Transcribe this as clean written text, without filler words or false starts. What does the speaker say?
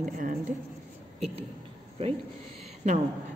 And 18, right? Now.